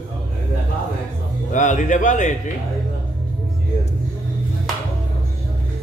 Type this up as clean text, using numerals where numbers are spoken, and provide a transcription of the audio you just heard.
A Linda é valente, hein?